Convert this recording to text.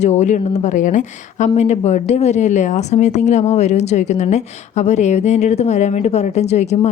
ജോലിയുണ്ടെന്ന് പറയുകയാണെ. അമ്മേന്റെ ബർത്ത്ഡേ വരുമല്ലേ, ആ സമയത്തെങ്കിലും അമ്മ വരുമെന്ന് ചോദിക്കുന്നുണ്ട്. അപ്പോൾ രേവതി എന്റെ അടുത്ത് വരാൻ വേണ്ടി പറയട്ടെന്ന് ചോദിക്കുമ്പോൾ.